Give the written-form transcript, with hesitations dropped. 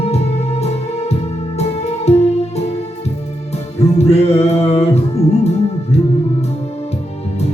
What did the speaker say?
누가 후를.